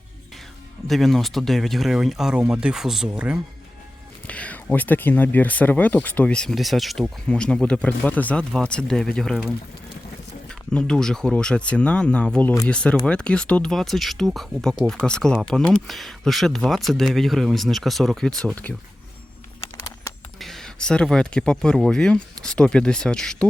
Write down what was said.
99 гривень аромадифузори. Ось такий набір серветок 180 штук можна буде придбати за 29 гривень. Ну, дуже хороша ціна на вологі серветки 120 штук, упаковка з клапаном, лише 29 гривень, знижка 40%. Серветки паперові 150 штук.